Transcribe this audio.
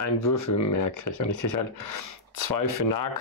einen Würfel mehr kriege. Und ich kriege halt 2 für Nahkampf.